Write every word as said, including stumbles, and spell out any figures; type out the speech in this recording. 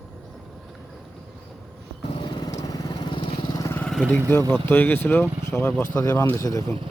এদিক দিয়ে গর্ত হয়ে গেছিলো, সবাই বস্তা দিয়ে বাঁধতেছে দেখুন।